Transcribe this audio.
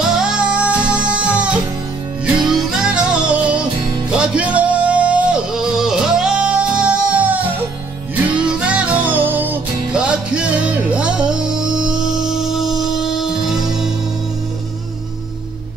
夢のかけら、夢のかけら。